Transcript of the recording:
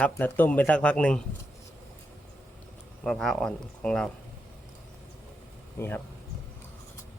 ครับแล้วต้มไปสักพักหนึ่ง มะพร้าวอ่อนของเรา นี่ครับ